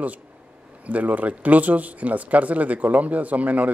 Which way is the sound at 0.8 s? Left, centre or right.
Right.